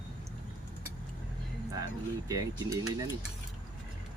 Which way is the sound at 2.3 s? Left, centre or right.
Centre.